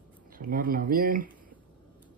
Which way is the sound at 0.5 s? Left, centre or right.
Right.